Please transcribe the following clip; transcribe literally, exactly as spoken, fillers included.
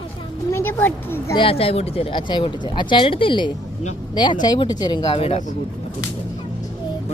ദേ അച്ചായി പൊട്ടിച്ചേരും, അച്ചായി പൊട്ടിച്ചേരും. അച്ചായി അടുത്തില്ലേ? ദേ അച്ചായി പൊട്ടിച്ചേരും കാവിയുടെ.